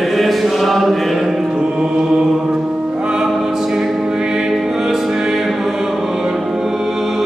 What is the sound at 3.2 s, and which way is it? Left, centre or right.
Music, centre.